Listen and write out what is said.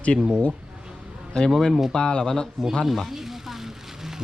จิ้นหมู อันนี้บ่แม่นหมูป่าหรอวะเนาะหมูพันธุ์บ่ หมูพันธุ์